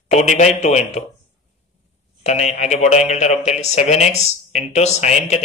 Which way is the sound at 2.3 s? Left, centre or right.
Left.